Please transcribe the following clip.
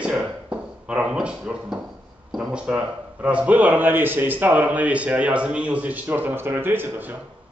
Равно четвертому. Потому что раз было равновесие и стало равновесие, а я заменил здесь четвертое на второе третье, то все.